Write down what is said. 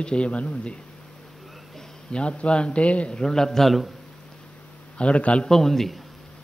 చేయమని ఉంది. జ్ఞాత్వా అంటే రెండు అర్థాలు. అక్కడ కల్పం ఉంది.